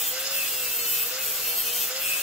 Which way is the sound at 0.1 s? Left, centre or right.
Right.